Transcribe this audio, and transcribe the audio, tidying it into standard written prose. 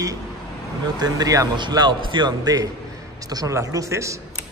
Y no tendríamos la opción de, estas son las luces.